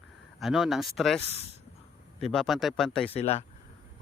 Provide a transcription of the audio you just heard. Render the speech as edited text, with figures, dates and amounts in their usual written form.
Ano, ng stress. 'Di ba? Pantay-pantay sila.